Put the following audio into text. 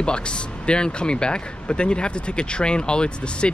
Bucks there and coming back, but then you'd have to take a train all the way to the city.